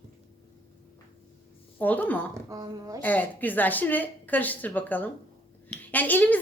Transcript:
Oldu mu? Olmuş. Evet, güzel. Şimdi karıştır bakalım. Yani elimiz